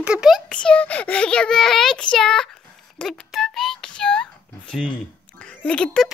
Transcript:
The picture. Look at the picture. Look at the picture. G. Look at the